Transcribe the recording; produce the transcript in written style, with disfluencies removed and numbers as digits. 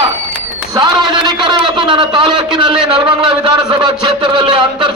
ಸಾರ್ವಜನಿಕರು ಇವತ್ತು ನನ್ನ ತಾಲೂಕಿನಲ್ಲಿ ನೆಲಮಂಗಲ ವಿಧಾನಸಭಾ ಕ್ಷೇತ್ರದಲ್ಲಿ.